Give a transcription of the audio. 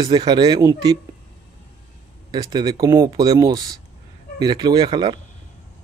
Les dejaré un tip de cómo podemos, mira, aquí lo voy a jalar.